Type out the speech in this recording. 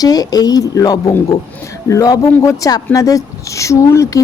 এই লবঙ্গ। লবঙ্গ হচ্ছে আপনাদের চুল।